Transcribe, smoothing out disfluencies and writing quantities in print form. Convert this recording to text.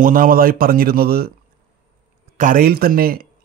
മൂന്നാമതായി പറഞ്ഞിരുന്നത് കരയിൽ തന്നെ